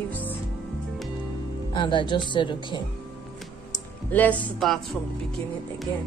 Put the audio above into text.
And I just said, okay, let's start from the beginning again.